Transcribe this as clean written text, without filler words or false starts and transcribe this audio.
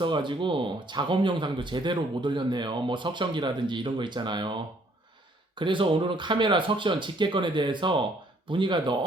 있어가지고 작업 영상도 제대로 못 올렸네요. 뭐 석션기라든지 이런 거 있잖아요. 그래서 오늘은 카메라 석션 집게건에 대해서 문의가 너무